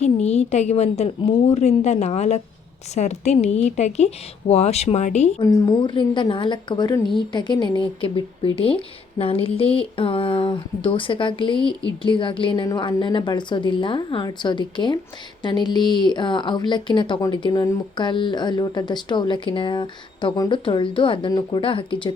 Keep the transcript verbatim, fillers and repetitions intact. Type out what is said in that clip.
ನೀಟಾಗಿ ಒಂದು ಮೂರರಿಂದ ನಾಲ್ಕು ಸರ್ತಿ ನೀಟಾಗಿ ವಾಶ್ ಮಾಡಿ ಒಂದು ಮೂರರಿಂದ ನಾಲ್ಕು ಅವರು ನೀಟಾಗಿ ನೆನೆಯೋಕ್ಕೆ ಬಿಟ್ಬಿಡಿ. ನಾನಿಲ್ಲಿ ದೋಸೆಗಾಗಲಿ ಇಡ್ಲಿಗಾಗಲಿ ನಾನು ಅನ್ನನ ಬಳಸೋದಿಲ್ಲ ಆಡಿಸೋದಕ್ಕೆ. ನಾನಿಲ್ಲಿ ಅವಲಕ್ಕಿನ ತೊಗೊಂಡಿದ್ದೀನಿ. ಒಂದು ಮುಕ್ಕಾಲು ಲೋಟದಷ್ಟು ಅವಲಕ್ಕಿನ ತೊಗೊಂಡು ತೊಳೆದು ಅದನ್ನು ಕೂಡ ಅಕ್ಕಿ ಜೊತೆ.